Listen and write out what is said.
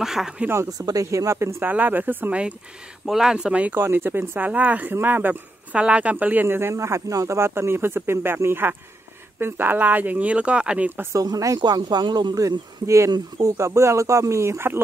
เนาะค่ะ พี่น้องก็สิบ่ได้เห็นว่าเป็นศาลาแบบคือสมัยโบราณสมัยก่อนนี่จะเป็นศาลาขึ้นมาแบบศาลาการเปรียญอย่างนั้นเนาะค่ะพี่น้อง แต่ว่าตอนนี้เพิ่นจะเป็นแบบนี้ค่ะ เป็นศาลาอย่างนี้ แล้วก็อเนกประสงค์ข้างในกว้างขวางร่มรื่นเย็น ปูกระเบื้อง แล้วก็มีพัดลม